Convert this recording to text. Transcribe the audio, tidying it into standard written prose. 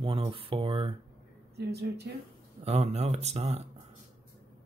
104. 002? Oh, no, it's not.